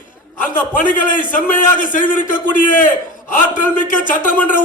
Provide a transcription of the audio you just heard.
அந்த பணிகளை செம்மையாக செய்திருக்கக்கூடிய ஆற்றல் மிக்க சட்டமன்ற.